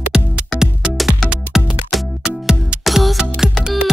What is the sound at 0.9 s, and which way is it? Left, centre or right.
Music, centre.